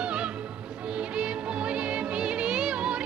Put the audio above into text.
Širem polje bili.